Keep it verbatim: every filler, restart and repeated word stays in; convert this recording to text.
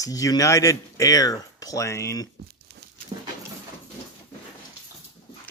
United Air plane.